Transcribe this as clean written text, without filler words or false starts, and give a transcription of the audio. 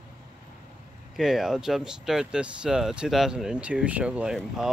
Okay, I'll jump start this 2002 Chevrolet Impala.